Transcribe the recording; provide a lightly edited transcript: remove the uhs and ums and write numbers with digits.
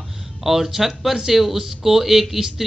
और छत पर से उसको एक स्त्री।